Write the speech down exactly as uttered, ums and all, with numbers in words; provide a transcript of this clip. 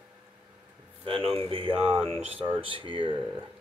Venom Beyond starts here.